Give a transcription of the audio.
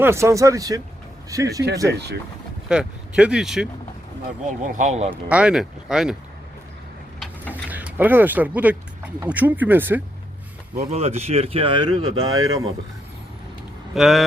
Bunlar sansar için, şey için güzel. Kedi için. He, kedi için. Bunlar bol bol havlar böyle. Aynen, aynen. Arkadaşlar bu da uçum kümesi. Normalde dişi erkeğe ayırıyor da daha ayıramadık.